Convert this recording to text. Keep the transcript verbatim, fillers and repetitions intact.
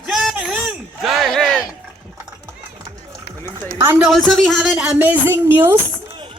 Jai Hind. And also we have an amazing news.